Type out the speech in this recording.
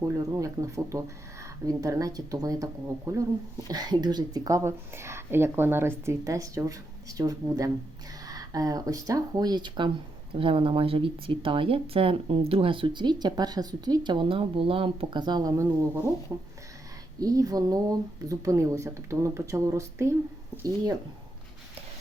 Кольору, ну, як на фото в інтернеті, то вони такого кольору. І дуже цікаво, як вона розцвіте, що ж буде. Ось ця хоєчка, вже вона майже відцвітає. Це друге суцвіття. Перше суцвіття вона показала минулого року, і воно зупинилося. Тобто воно почало рости і.